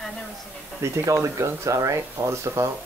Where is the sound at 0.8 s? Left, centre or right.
Right.